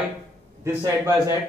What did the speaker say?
This side by z.